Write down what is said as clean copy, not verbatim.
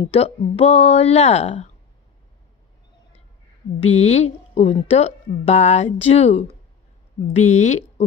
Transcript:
Untuk bola. B untuk baju. B.